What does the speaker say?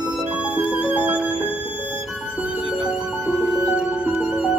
(no speech)